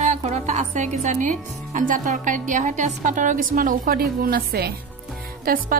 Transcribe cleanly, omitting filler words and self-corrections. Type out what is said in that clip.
ঘৰত আছে কিজানি, আঞ্জা তৰকাৰীত দিয়া হয়। তেজপাতৰো কিছুমান ঔষধি গুণ আছে। তেজপাত।